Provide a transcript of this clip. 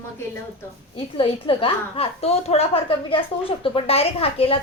केलं होतं. इथलं इथलं का? हा. हा, तो थोडाफार कमी जास्त होऊ शकतो, पण डायरेक्ट हा केला.